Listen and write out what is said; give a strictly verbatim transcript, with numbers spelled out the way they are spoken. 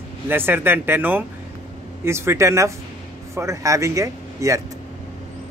Lesser than ten ohm is fit enough for having a earth.